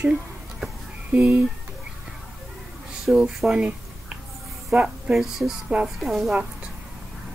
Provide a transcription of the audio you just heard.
He's so funny. Fat Princess laughed and laughed.